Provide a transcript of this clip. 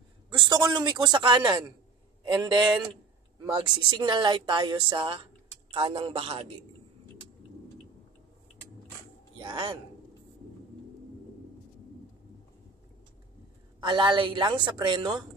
Gusto kong lumiko sa kanan. And then, magsi-signal light tayo sa kanang bahagi. Yan. Alalay lang sa preno.